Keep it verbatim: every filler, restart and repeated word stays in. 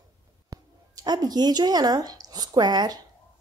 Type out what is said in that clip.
अब ये जो है ना स्क्वायर।